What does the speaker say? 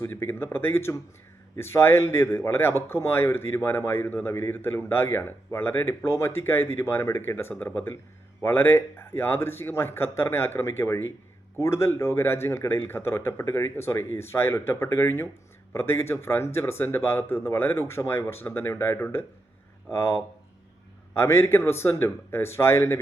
സൂചിപ്പിക്കുന്നത്. പ്രത്യേകിച്ചും ഇസ്രായേലിന്റേത് വളരെ അപക്വമായ ഒരു തീരുമാനമായിരുന്നു എന്ന വിലയിരുത്തൽ ഉണ്ടാകുകയാണ്. വളരെ ഡിപ്ലോമാറ്റിക്കായ തീരുമാനമെടുക്കേണ്ട സന്ദർഭത്തിൽ വളരെ യാദൃച്ഛികമായി ഖത്തറിനെ ആക്രമിക്കുക വഴി കൂടുതൽ ലോകരാജ്യങ്ങൾക്കിടയിൽ ഖത്തർ ഒറ്റപ്പെട്ട് കഴിഞ്ഞു, സോറി, ഇസ്രായേൽ ഒറ്റപ്പെട്ട് കഴിഞ്ഞു. പ്രത്യേകിച്ചും ഫ്രഞ്ച് പ്രസിഡന്റ് ഭാഗത്ത് നിന്ന് വളരെ രൂക്ഷമായ വിമർശനം തന്നെ ഉണ്ടായിട്ടുണ്ട്. അമേരിക്കൻ പ്രസിഡന്റും ഇസ്രായേലിനെ